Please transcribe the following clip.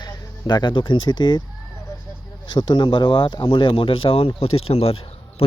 ঢাকা দক্ষিণ সিটির 70 নম্বর word, Amulia model town, 25 নম্বর।